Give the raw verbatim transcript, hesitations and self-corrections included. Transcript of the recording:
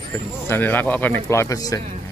เป็นสัญลักษณ์ว่าออร์แกนิกร้อยเปอร์เซ็นต์